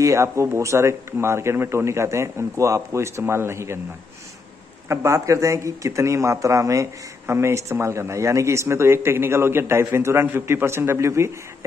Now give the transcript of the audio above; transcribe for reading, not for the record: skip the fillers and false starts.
आपको बहुत सारे मार्केट में टॉनिक आते हैं, उनको आपको इस्तेमाल नहीं करना है। अब बात करते हैं कि कितनी मात्रा में हमें इस्तेमाल करना है। यानी कि इसमें तो एक टेक्निकल हो गया डाइफेंथुरान 50% WP,